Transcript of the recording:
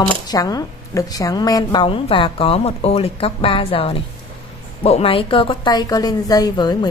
Mặt trắng được tráng men bóng và có một ô lịch cóc 3 giờ này. Bộ máy cơ có tay cơ lên dây với.